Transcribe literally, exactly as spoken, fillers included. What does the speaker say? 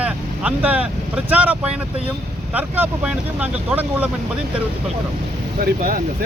அந்த பிரச்சார பயணத்தையும் தற்காப்பு பயணத்தையும் நாங்கள் தொடங்க உள்ளோம் என்பதையும் தெரிவித்துக் கொள்கிறோம். சார், இப்போ அந்த.